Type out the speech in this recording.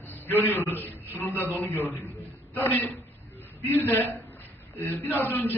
Görüyoruz. Sunumda da onu gördük. Tabii bir de biraz önce